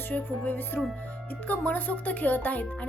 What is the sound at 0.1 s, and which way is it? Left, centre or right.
A woman's voice, left.